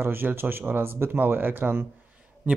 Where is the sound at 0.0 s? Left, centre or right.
Right.